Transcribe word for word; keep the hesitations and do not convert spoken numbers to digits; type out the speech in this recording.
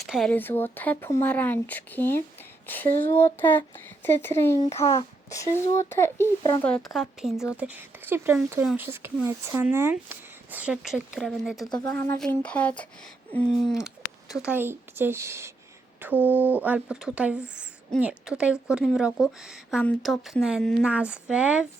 cztery złote, pomarańczki trzy złote, cytrynka trzy złote i bransoletka pięć złotych. Tak się prezentują wszystkie moje ceny z rzeczy, które będę dodawała na Vinted. Mm, tutaj gdzieś tu albo tutaj w, nie, tutaj w górnym rogu Wam dopnę nazwę.